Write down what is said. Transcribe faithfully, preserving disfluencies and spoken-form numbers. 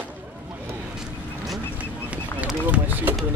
I give up my seat for